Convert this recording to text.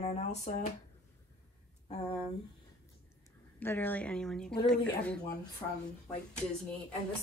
And Elsa. Literally anyone you can Literally everyone from like Disney. And this